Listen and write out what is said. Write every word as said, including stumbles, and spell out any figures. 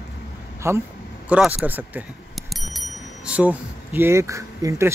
हम क्रॉस कर सकते हैं। सो, ये एक इंटरेस्ट।